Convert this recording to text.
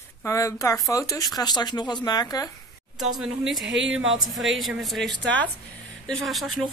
Maar we hebben een paar foto's. We gaan straks nog wat maken. Dat we nog niet helemaal tevreden zijn met het resultaat. Dus we gaan straks nog